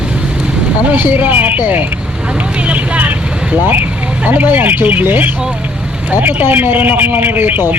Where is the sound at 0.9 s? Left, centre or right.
Right.